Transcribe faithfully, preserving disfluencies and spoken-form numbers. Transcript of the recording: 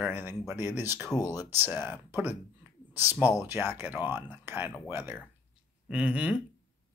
Or anything, but it is cool. It's uh, put a small jacket on kind of weather. Mm-hmm.